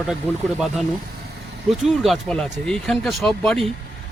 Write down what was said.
গোল করে বাঁধানো, প্রচুর গাছপালা আছে। এইখানকার সব বাড়ি।